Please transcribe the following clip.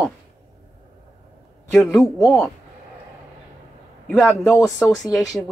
You're lukewarm. You have no association